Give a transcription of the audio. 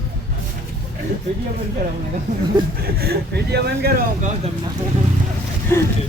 Video બંધ કરો, video બંધ કરો, હું કહું તમને.